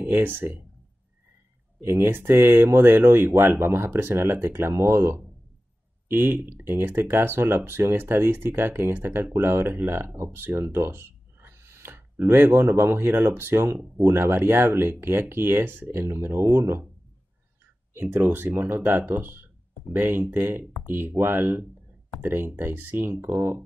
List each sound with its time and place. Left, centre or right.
0.0 s speech: right
1.8 s speech: right
17.9 s speech: right